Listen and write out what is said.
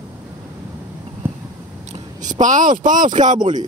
Σπάω, σπάω, σκάμπολη.